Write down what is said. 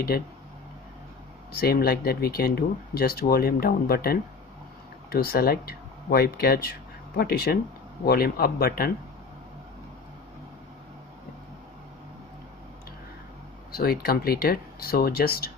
Same like that we can do, just volume down button to select wipe cache partition, volume up button. So it completed. So just